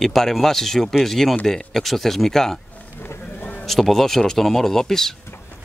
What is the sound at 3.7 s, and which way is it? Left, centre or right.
Speech, centre.